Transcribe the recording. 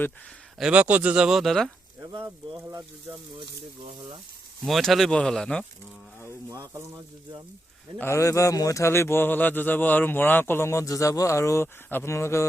এইবাৰ ক'ত যুঁজাব দাদা? এবাৰ বৰহলাত যুঁজাম, মৈথালি বৰহলা। মৈথালি বৰহলা ন? আৰু মৰাকলঙত যুঁজাম। আৰু এইবাৰ মৈথালি বৰহলাত যুঁজাব আৰু মৰা কলঙত যুঁজাব। আৰু আপোনালোকে।